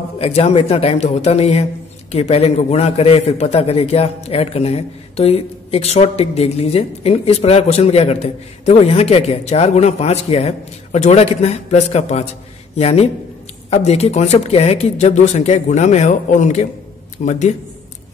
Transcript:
Exam में इतना time तो होता नहीं है कि पहले इनको गुणा करे फिर पता करे क्या ऐड करना है, तो एक शॉर्ट टिक देख लीजिए। इस प्रकार क्वेश्चन में क्या करते हैं, देखो यहाँ क्या किया, 4 गुणा 5 किया है और जोड़ा कितना है, प्लस का 5। यानी अब देखिए कॉन्सेप्ट क्या है कि जब दो संख्याएं गुणा में हो और उनके मध्य।